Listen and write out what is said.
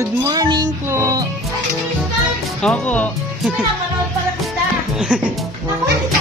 Good morning po. Opo. Pinapanood pala kita.